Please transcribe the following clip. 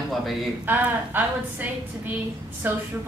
What about you? I would say to be sociable.